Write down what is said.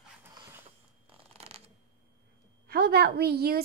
How about we use